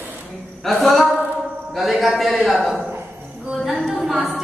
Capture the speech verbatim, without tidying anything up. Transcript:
रसोला गले का तेल हिला दो। गोधन तो मास्टर।